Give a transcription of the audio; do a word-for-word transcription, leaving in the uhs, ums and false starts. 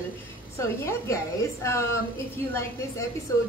So yeah, guys, um, if you like this episode,